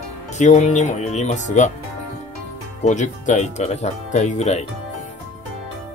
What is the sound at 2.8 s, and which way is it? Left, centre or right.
Speech, left.